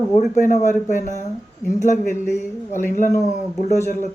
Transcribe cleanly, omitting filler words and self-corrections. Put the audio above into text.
ఓడిపోయిన వారిపైన ఇంట్లోకి వెళ్ళి వాళ్ళ ఇండ్లను బుల్డోజర్ల.